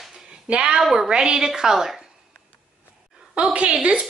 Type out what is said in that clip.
Now we're ready to color. Okay, this